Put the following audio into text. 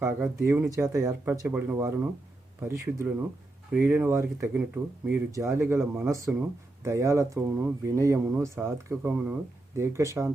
కాగా దేవుని చేత ఏర్పరచబడిన వారును పరిశుద్ధులను ప్రియులైన వారికి తగినట్టు మీరు జాలిగల మనస్సును, దయాళత్వమును, వినయమును, సాత్వికమును, దీర్ఘశాంతమును.